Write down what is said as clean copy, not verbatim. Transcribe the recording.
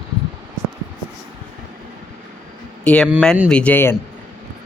M N. Vijayan.